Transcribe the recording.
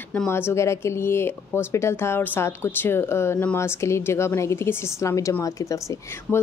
नमाज़ वगैरह के लिए हॉस्पिटल था और साथ कुछ नमाज़ के लिए जगह बनाई गई थी किसी इस्लामी जमात की तरफ से। बहुत।